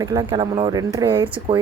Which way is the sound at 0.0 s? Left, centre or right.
Centre.